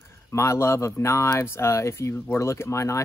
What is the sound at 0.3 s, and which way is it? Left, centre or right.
Speech, left.